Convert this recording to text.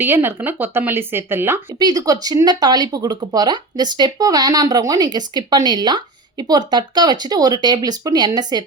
நறுக்குன கொத்தமல்லி சேர்த்துடலாம். இப்போ இதுக்கு ஒரு சின்ன தாளிப்பு கொடுக்க போகிறேன். இந்த ஸ்டெப்பு வேணான்றவங்க நீங்கள் ஸ்கிப் பண்ணிடலாம். இப்போ ஒரு தட்கா வச்சுட்டு 1 டேபிள் ஸ்பூன் எண்ணெய் சேர்த்து.